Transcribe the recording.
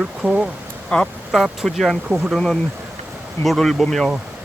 결코 앞다투지 않고 흐르는 물을 보며.